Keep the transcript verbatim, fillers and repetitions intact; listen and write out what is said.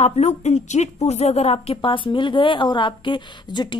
आप लोग इन चीट पुर्जे अगर आपके पास मिल गए और आपके जो।